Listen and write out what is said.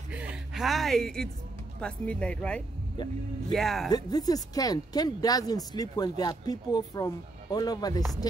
Hi, it's past midnight, right? Yeah. Yeah. This is Kent. Kent doesn't sleep when there are people from all over the state.